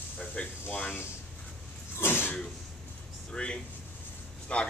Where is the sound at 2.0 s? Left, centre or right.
Left.